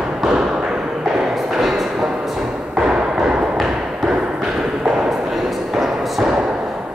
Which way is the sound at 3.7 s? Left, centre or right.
Centre.